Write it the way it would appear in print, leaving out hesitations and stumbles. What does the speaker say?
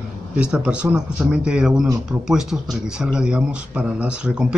Esta persona justamente era uno de los propuestos para que salga, digamos, para las recompensas.